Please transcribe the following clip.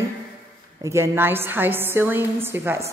Again, nice high ceilings. You've got